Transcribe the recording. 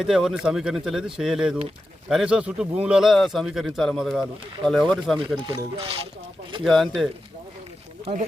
అయితే ఎవరిని సమీకరించలేదు, చేయలేదు. కనీసం చుట్టూ భూములలో సమీకరించాలి మదగాలు, వాళ్ళు ఎవరిని సమీకరించలేదు. ఇక అంతే.